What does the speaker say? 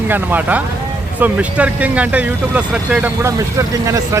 అన్నమాట. So mister king అంటే యూట్యూబ్లో సెర్చ్ చేయడం కూడా మిస్టర్ కింగ్ అనే